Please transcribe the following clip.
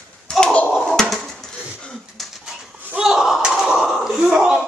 Oh!